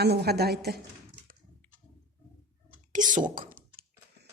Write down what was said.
Ану, вгадайте. Пісок.